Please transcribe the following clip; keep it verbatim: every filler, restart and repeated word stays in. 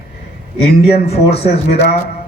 Indian forces మీద.